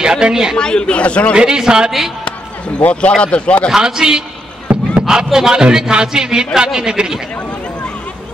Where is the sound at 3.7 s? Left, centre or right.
Centre.